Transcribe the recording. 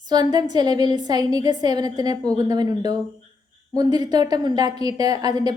സ്വന്തം ചെലവിൽ സൈനിക സേവനത്തിന് പോകുന്നവനുണ്ടോ? മുന്തിരിത്തോട്ടമുണ്ടാക്കിയിട്ട് അതിന്റെ